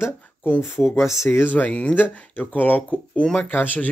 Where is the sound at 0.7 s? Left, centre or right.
Left.